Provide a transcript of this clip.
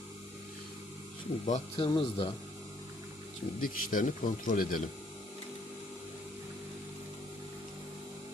Şimdi baktığımızda şimdi dikişlerini kontrol edelim.